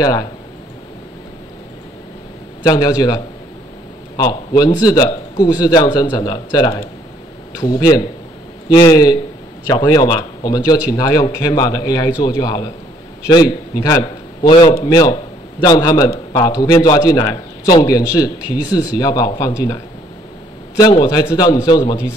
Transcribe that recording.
下来，这样了解了。好，文字的故事这样生成了，再来图片，因为小朋友嘛，我们就请他用 Canva 的 AI 做就好了。所以你看，我有没有让他们把图片抓进来？重点是提示词要把我放进来，这样我才知道你是用什么提示。